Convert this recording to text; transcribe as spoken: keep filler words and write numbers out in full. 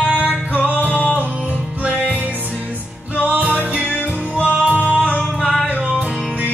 Cold places, Lord, you are my only.